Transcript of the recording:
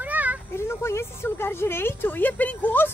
Ele não conhece esse lugar direito e é perigoso.